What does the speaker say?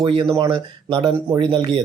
എന്നുമാണ് നടൻ മൊഴി നൽകിയത്.